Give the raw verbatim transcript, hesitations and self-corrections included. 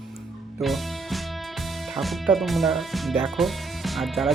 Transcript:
তো ঠাকুরটা তোমরা দেখো, আর যারা।